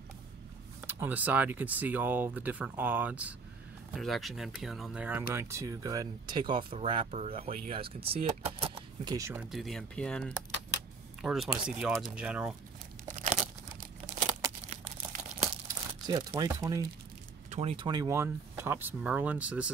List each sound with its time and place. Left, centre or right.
0.7 s speech: centre
13.2 s crumpling: right
15.7 s speech: centre
17.5 s speech: right; by 19.7 s centre